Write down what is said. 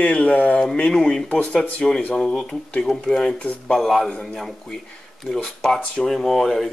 Nel menu impostazioni sono tutte completamente sballate. Se andiamo qui nello spazio memoria.